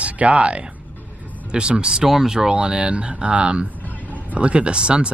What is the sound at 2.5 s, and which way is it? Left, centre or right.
Speech, right.